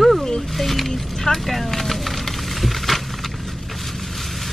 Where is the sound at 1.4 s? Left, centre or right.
Centre.